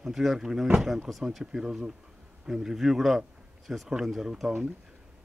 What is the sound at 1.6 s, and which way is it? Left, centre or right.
Speech, centre.